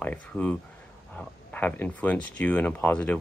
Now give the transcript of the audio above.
Life, who have influenced you in a positive